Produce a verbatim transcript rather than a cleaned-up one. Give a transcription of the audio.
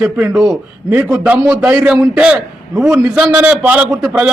చెప్పిండు. నీకు దమ్ము ధైర్యం ఉంటే నువ్వు నిజంగానే పాలకుర్తి ప్రజ.